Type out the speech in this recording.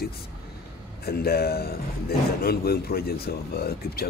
And there's an ongoing project of Kipchak.